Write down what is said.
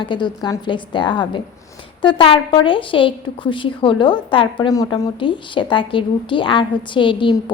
দুধ কর্নফ্লেক্স দেওয়া হবে। তো তারপরে সে একটু খুশি হলো। তারপরে মোটামুটি সে তাকে রুটি আর হচ্ছে ডিম।